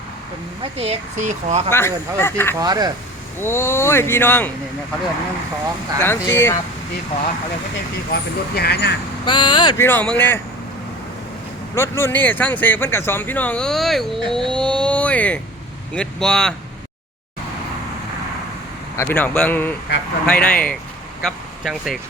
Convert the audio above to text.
เป็นไม้เตกสี่ขอครับเขาเอิ้นสี่ขอเด้อ โอ้ยพี่น้อง นี่เขาเรียกหนึ่งสองสาม สามสี่ สี่ครับสี่ขอเขาเรียกไม้เตกสี่ขอเป็นรถที่หายาก ป้าดพี่น้องเบิ่งแน่รถรุ่นนี้ช่างเสกเพิ่นกระสอมพี่น้องเอ้ยโอ้ยงึดบ่อ่ะพี่น้องเบิ่ง ครับ ภายในกับช่างเสก